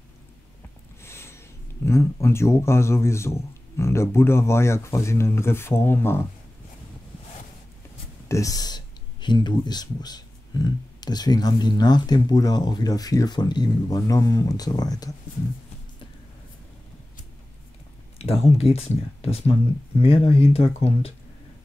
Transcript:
Ne? Und Yoga sowieso. Ne? Der Buddha war ja quasi ein Reformer des Hinduismus. Deswegen haben die nach dem Buddha auch wieder viel von ihm übernommen und so weiter. Darum geht's mir, dass man mehr dahinter kommt,